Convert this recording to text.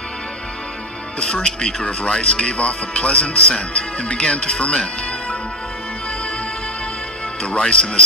The first beaker of rice gave off a pleasant scent and began to ferment. The rice in the